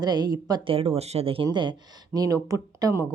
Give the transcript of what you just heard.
22 ವರ್ಷದ ಹಿಂದೆ ನೀನು ಪುಟ್ಟ ಮಗು.